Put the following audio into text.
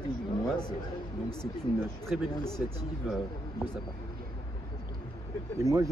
Limoise. Donc c'est une très belle initiative de sa part. Et moi, je